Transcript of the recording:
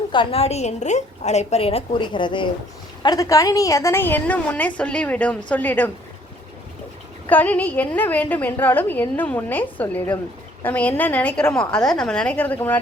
கண்ணாடி என்று அழைப்பர் என கூறுகிறது. அடுத்து கணினி எதனை எண்ணும் முன்னே சொல்லிடும். கணினி என்ன வேண்டும் என்றாலும் எண்ணும் முன்னே சொல்லிடும். நம்ம என்ன நினைக்கிறோமோ அதை நம்ம நினைக்கிறதுக்கு முன்னாடி.